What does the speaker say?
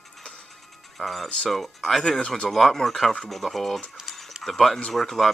So I think this one's a lot more comfortable to hold. The buttons work a lot